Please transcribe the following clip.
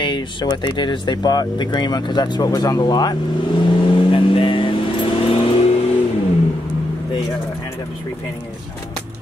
So what they did is they bought the green one because that's what was on the lot, and then they ended up just repainting it.